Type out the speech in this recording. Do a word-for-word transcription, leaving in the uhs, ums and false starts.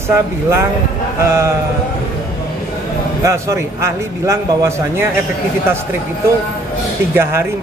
Bilang, uh, uh, sorry, ahli bilang bahwasanya efektivitas strip itu tiga hari.